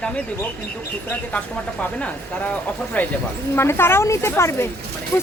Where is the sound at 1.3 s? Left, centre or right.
Left.